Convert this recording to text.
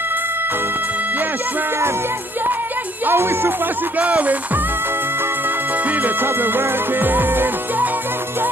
Yes, man. Oh, we super blowing. Feel the trouble working.